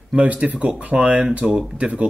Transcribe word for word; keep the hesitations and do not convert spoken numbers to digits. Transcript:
Most difficult client or difficult